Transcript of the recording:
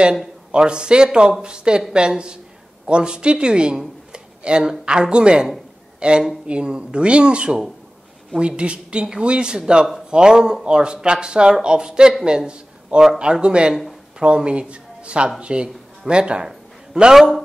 Or set of statements constituting an argument, and in doing so, we distinguish the form or structure of statements or argument from its subject matter. Now,